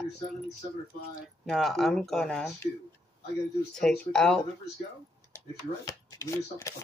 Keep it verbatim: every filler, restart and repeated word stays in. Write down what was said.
Now I'm gonna take out